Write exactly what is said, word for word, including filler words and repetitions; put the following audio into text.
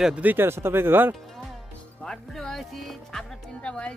दुईटा छ तपाईँको घर? घर दुईटा भएपछि छाप्रा तिनवटा भएपछि।